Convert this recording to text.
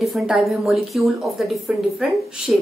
Different type of molecule of the different different shape.